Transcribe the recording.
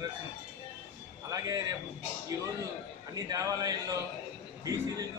అలాగే రేపు ఈరోజు అన్ని దేవాలయాల్లో డీసీలు.